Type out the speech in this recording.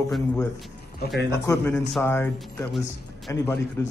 Open with equipment inside that was anybody could have.